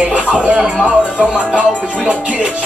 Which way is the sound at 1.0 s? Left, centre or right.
Left.